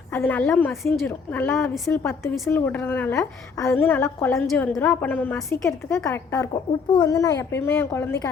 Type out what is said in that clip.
அது நல்லா மசிஞ்சிரும். நல்லா விசில் 10 விசில் விடுறதுனால அது வந்து நல்லா குழஞ்சி வந்துடும். அப்போ நம்ம மசிக்கிறதுக்கு கரெக்டாக இருக்கும். உப்பு வந்து நான் எப்பயுமே என் குழந்தைக்கு.